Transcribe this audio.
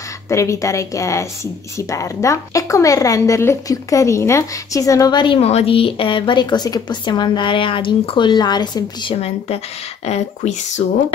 per evitare che si perda. E come renderle più carine? Ci sono vari modi, varie cose che possiamo andare ad incollare semplicemente qui su.